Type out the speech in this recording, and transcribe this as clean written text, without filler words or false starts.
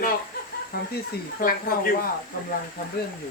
คำที่สี่คร่าวๆว่ากำลังทำเรื่องอยู่